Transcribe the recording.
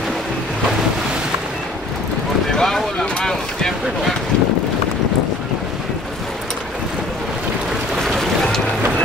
Por debajo de la mano siempre, perro.